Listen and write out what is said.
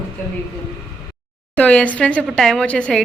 So yes friends, ఇప్పుడు time వచ్చేసి.